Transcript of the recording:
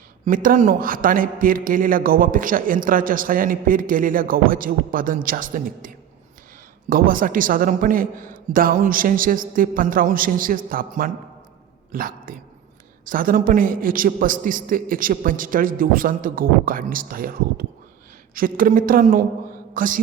मित्रांनो, हाताने पेर केलेल्या गव्हापेक्षा यंत्राच्या सहाय्याने पेर केलेल्या गव्हाचे उत्पादन जास्त निघते. गव्हासाठी साधारणपणे 10 अंश सेल्सिअस ते 15 अंश सेल्सिअस तापमान लागते. साधारणपणे 135 ते 145 दिवसांत गहू काढणीस तयार होतो. शेतकरी मित्रांनो, कशी